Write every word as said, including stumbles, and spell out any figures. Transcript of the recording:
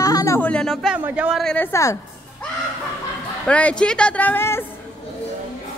Hola, Julio, nos vemos, ya voy a regresar. Provechito otra vez.